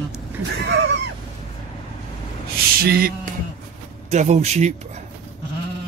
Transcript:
Sheep. Devil sheep.